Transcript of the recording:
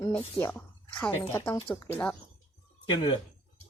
ไม่เกี่ยว ไข่มันก็ต้องสุกอยู่แล้ว กินเลย